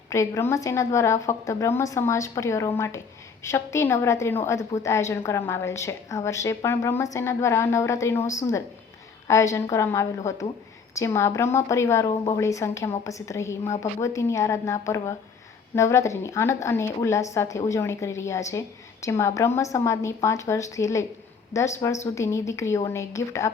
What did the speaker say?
પ્રેરિત બ્રહ્મસેના દ્વારા ફક્ત બ્રહ્મ સમાજ પરિવારો માટે શક્તિ નવરાત્રિનું અદ્ભુત આયોજન કરવામાં આવેલ છે. આ વર્ષે પણ બ્રહ્મસેના દ્વારા નવરાત્રિનું સુંદર આયોજન કરવામાં આવેલું હતું, જેમાં બ્રહ્મ પરિવારો બહોળી સંખ્યામાં ઉપસ્થિત રહી મા ભગવતીની આરાધના પર્વ નવરાત્રિની આનંદ અને ઉલ્લાસ સાથે ઉજવણી કરી રહ્યા છે. જેમાં બ્રહ્મ સમાજની 5 વર્ષથી લઈ 10 વર્ષ સુધીની દીકરીઓને ગિફ્ટ.